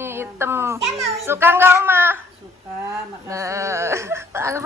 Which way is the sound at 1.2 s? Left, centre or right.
Centre.